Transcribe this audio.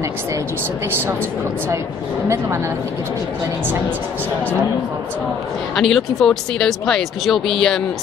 Next stages. So this sort of cuts out the middleman and I think gives people an incentive. So it's very important. And are you looking forward to see those players? Because you'll be